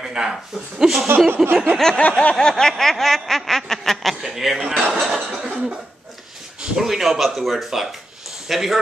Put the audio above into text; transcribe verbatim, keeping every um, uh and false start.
Me now? Can you hear me now? What do we know about the word fuck? Have you heard?